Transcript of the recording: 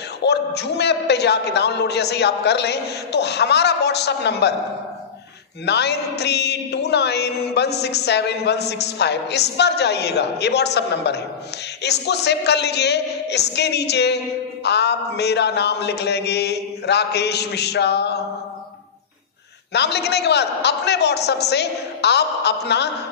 और zoom app पे जाके डाउनलोड जैसे ही आप कर लें तो हमारा व्हाट्सएप नंबर 9329167165 इस पर जाइएगा, ये व्हाट्सएप नंबर है, इसको सेव कर लीजिए। इसके नीचे आप मेरा नाम लिख लेंगे, राकेश मिश्रा। नाम लिखने के बाद अपने व्हाट्सएप से आप अपना